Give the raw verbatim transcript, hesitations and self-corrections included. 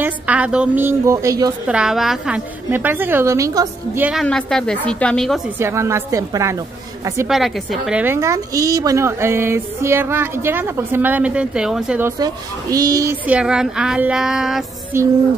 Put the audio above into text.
A domingo ellos trabajan. Me parece que los domingos llegan más tardecito, amigos, y cierran más temprano. Así para que se prevengan. Y bueno, eh, cierra, llegan aproximadamente entre once, doce y cierran a las cinco.